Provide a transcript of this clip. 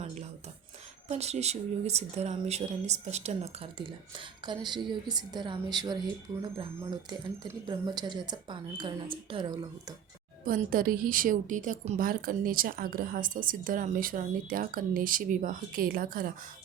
मांडला होता. पण श्री शिवयोगी सिद्धरामेश्वरांनी स्पष्ट नकार दिला. कारण श्री योगी सिद्धरामेश्वर हे पूर्ण ब्राह्मण होते आणि त्यांनी ब्रह्मचर्याचं पालन करण्याचं ठरवलं होतं. पण तरीही शेवटी त्या कुंभार कन्येच्या आग्रहास्तव सिद्धरामेश्वरांनी त्या कन्येशी विवाह केला खरा.